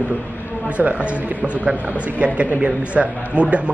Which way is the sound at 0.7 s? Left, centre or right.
Right.